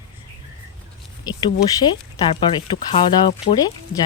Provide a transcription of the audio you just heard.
একটু বসে তারপর একটু খাওয়া দাওয়া করে।